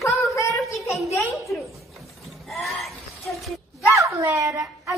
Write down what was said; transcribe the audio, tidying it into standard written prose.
Vamos ver o que tem dentro? Galera, a